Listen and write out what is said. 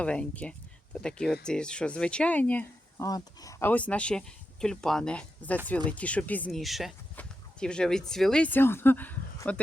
Новенькі. То такі от, що звичайні. От. А ось наші тюльпани зацвіли, ті, що пізніше. Ті вже відцвілися. От.